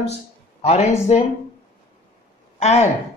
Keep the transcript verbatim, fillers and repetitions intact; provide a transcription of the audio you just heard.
Arrange them and.